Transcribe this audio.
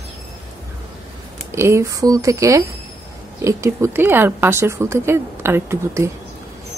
এই ফুল থেকে একটি পুঁতি আর পাশের ফুল থেকে আরেকটি পুঁতি।